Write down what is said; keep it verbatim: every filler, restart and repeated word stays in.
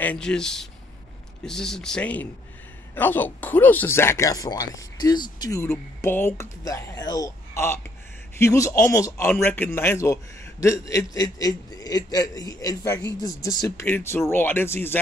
And just, it's just insane. And also, kudos to Zac Efron. This dude bulked the hell up. He was almost unrecognizable. It, it, it, it, it, it, in fact, he just disappeared into the role. I didn't see Zac.